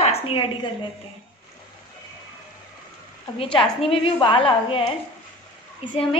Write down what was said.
चाशनी रेडी कर लेते हैं। अब ये चाशनी में भी उबाल आ गया है, इसे हमें।